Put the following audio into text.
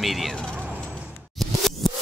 Comedian.